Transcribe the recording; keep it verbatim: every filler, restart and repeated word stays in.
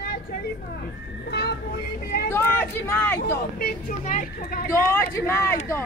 Dođi, Majdo! Dođi, Majdo!